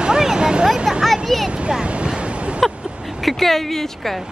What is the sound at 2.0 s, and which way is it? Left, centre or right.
Waves, right.